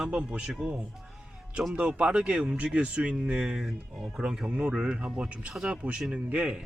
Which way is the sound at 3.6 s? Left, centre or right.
Centre.